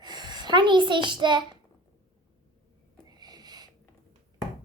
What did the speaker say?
Her neyse işte.